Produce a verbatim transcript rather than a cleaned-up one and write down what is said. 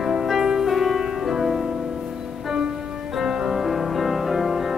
(no speech)